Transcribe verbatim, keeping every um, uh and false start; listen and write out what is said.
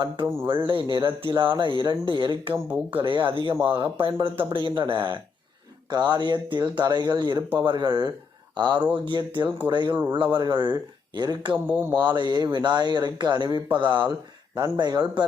மற்றும் வெள்ளை நிறத்திலான இரண்டு எருக்கம் பூக்களே அதிகமாக பயன்படுத்தப்படுகின்றன. காரியத்தில் தடைகள் இருப்பவர்கள், ஆரோக்கியத்தில் குறைகள் உள்ளவர்கள் எருக்கம்பூ மாலையை விநாயகருக்கு அணிவிப்பதால் நன்மைகள் பெற.